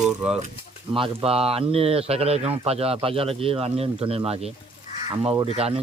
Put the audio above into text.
రారు. మాకు అన్ని సకలేకం ప్రజలకి అన్నీ ఉంటున్నాయి. మాకు అమ్మ ఒడి కానీ.